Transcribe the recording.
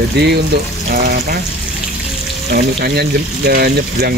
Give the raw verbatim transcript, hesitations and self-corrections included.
Jadi untuk uh, apa? Uh, misalnya nyebrang.